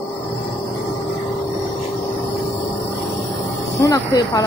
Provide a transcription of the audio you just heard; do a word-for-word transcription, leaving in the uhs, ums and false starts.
Huna khuye phala.